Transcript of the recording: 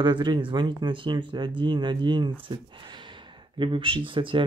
Подозрение, звоните на 71 11, либо пишите социальные.